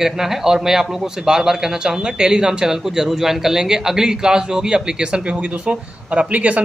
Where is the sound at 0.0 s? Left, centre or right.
Centre.